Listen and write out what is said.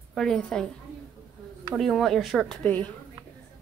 What do you think? What do you want your shirt to be?